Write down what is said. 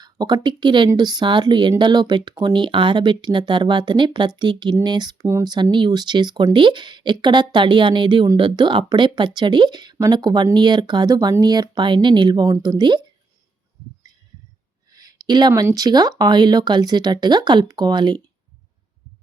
ఒకటికి రెండు సార్లు ఎండలో పెట్టుకొని ఆరబెట్టిన తర్వాతనే ప్రతి గిన్నె, స్పూన్స్ అన్నీ యూస్ చేసుకోండి. ఎక్కడ తడి అనేది ఉండొద్దు. అప్పుడే పచ్చడి మనకు 1 ఇయర్ కాదు, 1 ఇయర్ పైనే నిల్వ ఉంటుంది. ఇలా మంచిగా ఆయిల్లో కలిసేటట్టుగా కలుపుకోవాలి.